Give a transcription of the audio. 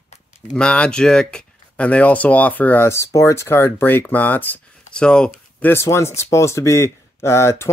Magic, and they also offer sports card brake mats. So this one's supposed to be